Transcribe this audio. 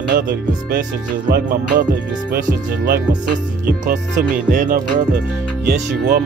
Another. You're special just like my mother. You're special just like my sister. You're closer to me than a brother. Yes, you are.